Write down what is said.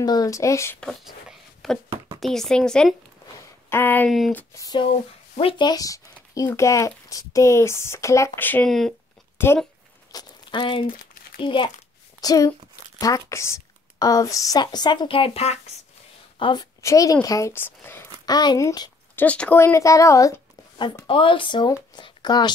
Assembled it, put these things in, and so with this you get this collection thing, and you get two packs of seven card packs of trading cards. And just to go in with that all, I've also got